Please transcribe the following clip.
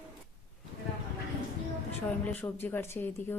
সবাই মিলে সবজি কাটছে, এদিকেও।